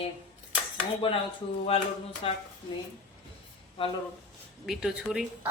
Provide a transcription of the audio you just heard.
હું બનાવું છું વાલોરનું શાક ને વાલોર બીટુ છુરી.